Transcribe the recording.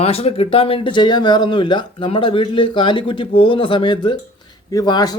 Washer കിട്ടാൻ വേണ്ടിയിട്ട് ചെയ്യാൻ വേറൊന്നുമില്ല. നമ്മുടെ വീട്ടിൽ കാലിക്കുറ്റി പോകുന്ന സമയത്ത് ഈ വാഷർ.